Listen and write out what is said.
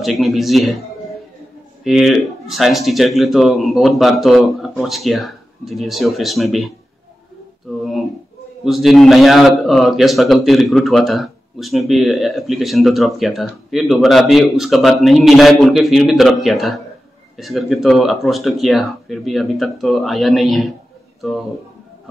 Subject में busy है। फिर साइंस टीचर के लिए तो बहुत बार तो अप्रोच किया DDSE office में भी। तो उस दिन नया guest faculty recruit हुआ था, उसमें भी एप्लीकेशन तो ड्रॉप किया था। फिर दोबारा अभी उसका बाद नहीं मिला है बोल के फिर भी ड्रॉप किया था। ऐसे करके तो अप्रोच तो किया, फिर भी अभी तक तो आया नहीं है। तो।